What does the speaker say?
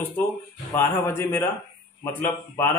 दोस्तों 12 बजे मेरा मतलब 12।